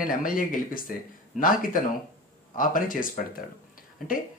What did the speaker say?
నేను ఎమ్మెల్యే గెలిపిస్తే నాకు ఇతను ఆ పని చేసి పెడతాడు. అంటే.